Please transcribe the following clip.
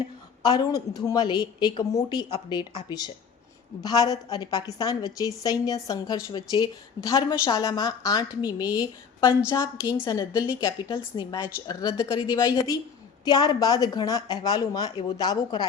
અરુણ ધુમલે એક મોટી અપડેટ આપી છે. ભારત અને પાકિસ્તાન વચ્ચે સૈન્ય સંઘર્ષ વચ્ચે ધર્મશાલામાં 8મી મેએ પંજાબ કિંગ્સ અને દિલ્હી કેપિટલ્સની મેચ રદ કરી દેવાઈ હતી. ત્યારબાદ ઘણા અહેવાલોમાં એવો દાવો કરાયો.